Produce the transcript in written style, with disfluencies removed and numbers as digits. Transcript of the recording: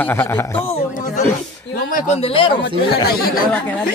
De todo. Vamos a escondelero.